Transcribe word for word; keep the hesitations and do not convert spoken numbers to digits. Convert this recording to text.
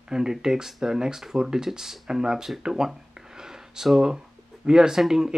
and it takes the next four digits and maps it to one. So we are sending